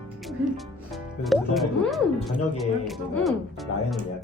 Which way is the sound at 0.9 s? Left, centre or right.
Centre.